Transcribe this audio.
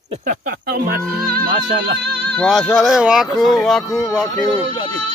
माशाअल्लाह। माशाअल्लाह, वाखू, वाखू, वाखू।